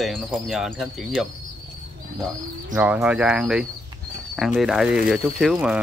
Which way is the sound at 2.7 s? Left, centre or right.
Centre.